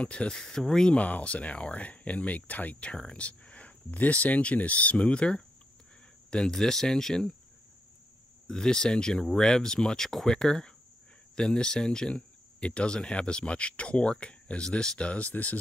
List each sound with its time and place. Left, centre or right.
0.0 s speech: centre
0.9 s speech: left; by 7.3 s centre
8.5 s speech: centre; by 15.6 s left